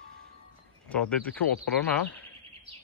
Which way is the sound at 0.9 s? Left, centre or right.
Centre.